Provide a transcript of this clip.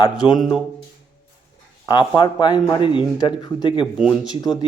তার জন্য আপার প্রাইমারির ইন্টারভিউ থেকে বঞ্চিতদের।